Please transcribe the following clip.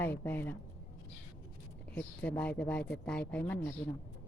ไปแล้ว เฮ็ดสบายสบายสไตล์ไผมันล่ะพี่น้อง